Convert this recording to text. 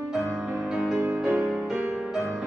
(no speech)